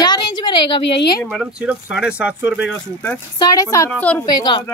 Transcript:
क्या रेंज में रहेगा भैया ये? ये मैडम सिर्फ 750 रुपए का सूट है। 750 रुपए का।